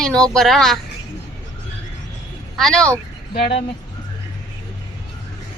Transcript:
ನೀನು ಹೋಗಿ ಬರೋಣ ಅನು. ಬೇಡಮ್ಮಿ.